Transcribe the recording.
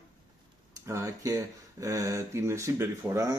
και την συμπεριφορά.